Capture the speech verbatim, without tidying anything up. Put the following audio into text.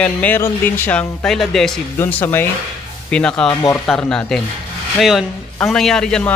Ngayon, meron din siyang tile adhesive dun sa may pinaka-mortar natin. Ngayon, ang nangyari dyan mga